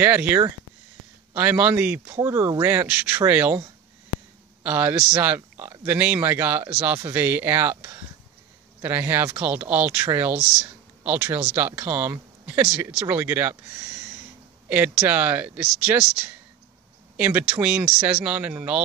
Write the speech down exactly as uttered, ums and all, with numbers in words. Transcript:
Dad here. I'm on the Porter Ranch Trail. Uh, this is uh, the name I got is off of a app that I have called All Trails, all trails dot com. It's, it's a really good app. It uh, it's just in between Sesnon and Ronaldo.